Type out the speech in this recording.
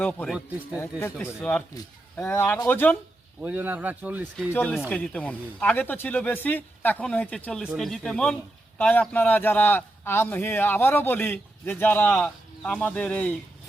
উপরে। 32, 3300 3300 আর কি। আর ওজন? ওজন আপনার 40 কেজি। 40 কেজি তেমন। আগে তো ছিল বেশি, এখন হয়েছে 40 কেজি তেমন। তাই আপনারা যারা আম, আবারও বলি যে যারা আমাদের এই